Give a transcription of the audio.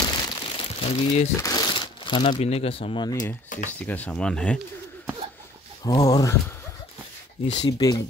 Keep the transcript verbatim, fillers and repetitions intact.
बाकी ये खाना पीने का सामान ही है, सृष्टि का सामान है। और इसी बैग।